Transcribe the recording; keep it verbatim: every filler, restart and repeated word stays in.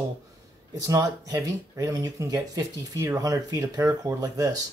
It's not heavy, right? I mean, you can get fifty feet or a hundred feet of paracord like this.